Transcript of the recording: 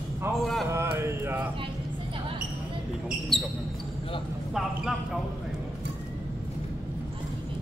好啦。哎呀，你好中意咁樣。10粒9嚟喎。